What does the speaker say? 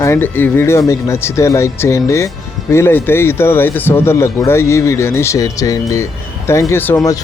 And ఈ video మీకు నచ్చితే లైక్ చేయండి. వీలైతే ఇతర రైతు సోదరులకు కూడా ఈ వీడియోని షేర్ చేయండి. Thank you so much.